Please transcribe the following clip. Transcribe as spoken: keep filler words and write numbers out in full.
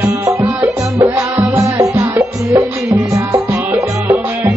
आत्म आवे साची मीरा। आ जावे।